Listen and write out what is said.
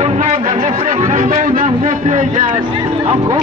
Refrescando unas botellas.